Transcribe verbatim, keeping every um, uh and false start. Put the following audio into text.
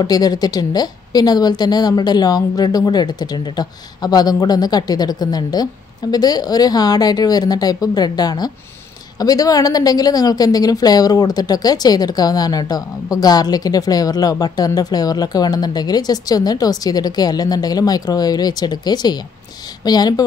ചെയ്തെടുത്തിട്ടുണ്ട്. പിന്നെ അതുപോലെ തന്നെ നമ്മുടെ ലോങ് ബ്രെഡും കൂടെ എടുത്തിട്ടുണ്ട് കേട്ടോ. അപ്പോൾ അതും കൂടെ ഒന്ന് കട്ട് ചെയ്തെടുക്കുന്നുണ്ട്. അപ്പോൾ ഇത് ഒരു ഹാർഡായിട്ട് വരുന്ന ടൈപ്പ് ബ്രെഡാണ്. അപ്പോൾ ഇത് വേണമെന്നുണ്ടെങ്കിൽ നിങ്ങൾക്ക് എന്തെങ്കിലും ഫ്ലേവർ കൊടുത്തിട്ടൊക്കെ ചെയ്തെടുക്കാവുന്നതാണ് കേട്ടോ. അപ്പോൾ ഗാർലിക്കിന്റെ ഫ്ലേവറിലോ ബട്ടറിന്റെ ഫ്ലേവറിലൊക്കെ വേണമെന്നുണ്ടെങ്കിൽ ജസ്റ്റ് ഒന്ന് ടോസ്റ്റ് ചെയ്തെടുക്കുകയോ അല്ലെന്നുണ്ടെങ്കിൽ മൈക്രോവേവിൽ വെച്ചെടുക്കുകയോ ചെയ്യാം. അപ്പോൾ ഞാനിപ്പോൾ